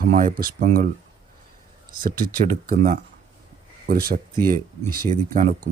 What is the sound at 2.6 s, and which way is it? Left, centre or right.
Speech, right.